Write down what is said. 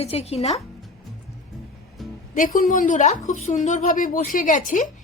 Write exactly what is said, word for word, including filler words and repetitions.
হয়েছে কিনা। দেখুন বন্ধুরা, খুব সুন্দরভাবে বসে গেছে।